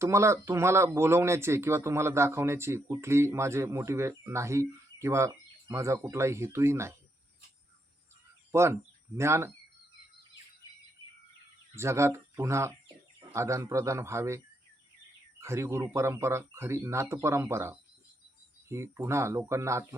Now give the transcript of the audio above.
तुम्हाला बोलवण्याचे किंवा तुम्हाला दाखवण्याची कुठली माझे मोटिवे नाही किंवा माझा कुठलाही हेतूही नाही. पण ज्ञान जगात पुन्हा आदानप्रदान व्हावे, खरी गुरुपरंपरा, खरी नाथ परंपरा ही पुन्हा लोकांना आत्म.